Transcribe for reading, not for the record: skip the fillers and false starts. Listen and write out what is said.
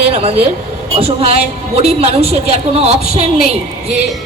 আমাদের অসহায় গরিব মানুষের যার কোনো অপশন নেই যে।